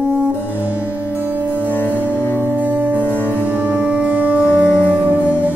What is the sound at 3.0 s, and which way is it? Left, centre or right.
Music, left.